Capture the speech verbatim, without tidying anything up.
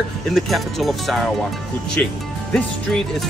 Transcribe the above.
In the capital of Sarawak, Kuching. This street is